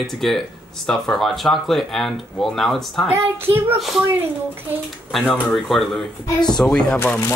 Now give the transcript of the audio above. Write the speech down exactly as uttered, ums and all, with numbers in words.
To get stuff for hot chocolate, and well, now it's time. Dad, keep recording, okay? I know I'm gonna record it, Louie. So we have our